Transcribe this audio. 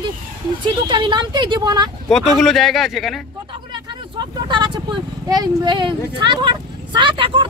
সিধুকে আমি নামতেই দিব না। কতগুলো জায়গা আছে এখানে? কতগুলো এখানে সব টোটাল আছে 7 একর।